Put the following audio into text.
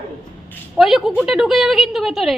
ওই যে কুকুরটা ঢুকে যাবে কিন্তু ভেতরে।